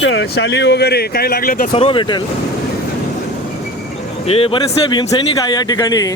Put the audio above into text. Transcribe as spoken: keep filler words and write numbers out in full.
शाली वगैरे काही लागलं तर सर्व भेटेल. हे बरेचसे भीमसैनिक आहे या ठिकाणी.